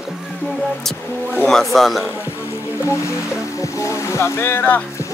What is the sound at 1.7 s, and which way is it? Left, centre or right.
Speech, centre.